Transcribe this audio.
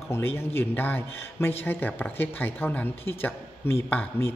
คงและยั่งยืนได้ ไม่ใช่แต่ประเทศไทยเท่านั้นที่จะมีปากมี